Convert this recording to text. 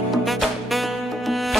(no speech)